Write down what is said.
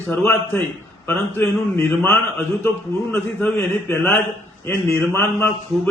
શરૂઆત થઈ, પરંતુ એનું નિર્માણ હજુ તો પૂરું નથી થયું, એની પહેલા જ એ નિર્માણમાં ખૂબ